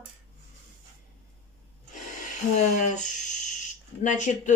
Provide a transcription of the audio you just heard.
Значит,